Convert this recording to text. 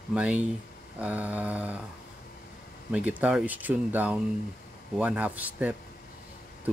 My guitar is tuned down one half step to